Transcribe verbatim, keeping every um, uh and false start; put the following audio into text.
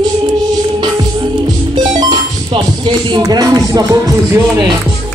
Stop skating, grandissima conclusione.